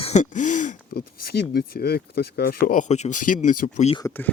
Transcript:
Тут в Східниці, як хтось каже, що о, хочу в Східницю поїхати.